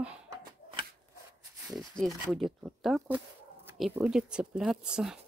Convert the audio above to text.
Здесь будет вот так вот и будет цепляться.